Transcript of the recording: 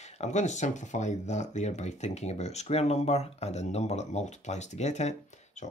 I'm going to simplify that there by thinking about a square number and a number that multiplies to get it. So